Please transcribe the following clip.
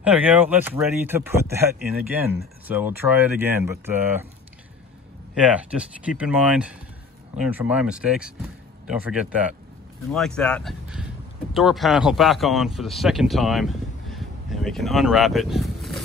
There we go. That's ready to put that in again. So we'll try it again, but yeah, just keep in mind, learn from my mistakes. Don't forget that. And like that, door panel back on for the second time, and we can unwrap it.